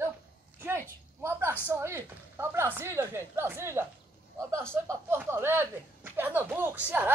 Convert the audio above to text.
Gente, um abração aí pra Brasília, gente. Brasília. Um abração aí pra Porto Alegre, Pernambuco, Ceará.